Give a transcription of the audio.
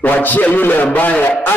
Wachia yule ambaye.